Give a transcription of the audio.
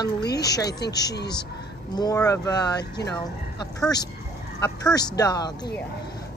On leash, I think she's more of a, you know, a purse dog. Yeah.